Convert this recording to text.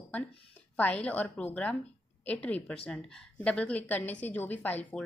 Open file or program it represent. Double click करने से जो भी फाइल फोल्डर।